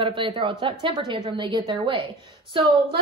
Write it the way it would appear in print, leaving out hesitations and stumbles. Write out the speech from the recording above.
But if they throw a temper tantrum, they get their way. So